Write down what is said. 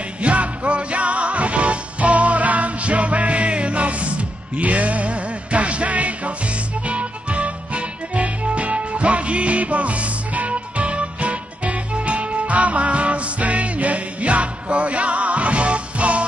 Jako já, oranžový nos je každej kos. Chodí bos a má stejně jako já.